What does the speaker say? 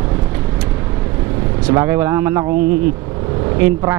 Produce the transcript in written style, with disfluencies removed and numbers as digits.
Sabagay wala naman akong infra.